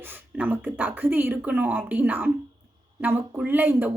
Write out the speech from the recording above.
நமக்கு தகுதி இருக்கணும் அப்படின்னா நமக்குள்ள இந்த